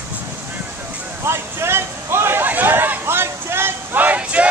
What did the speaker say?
Mic check! Mic check! Mic check! Mic check!